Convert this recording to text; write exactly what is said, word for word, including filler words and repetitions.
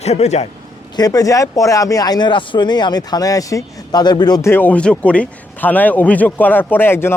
খেপে যায় খেপে যায় পরে আমি আইনের আশ্রয় নিই, আমি থানায় আসি, তাদের বিরুদ্ধে অভিযোগ করি। থানায় অভিযোগ করার পরে একজন।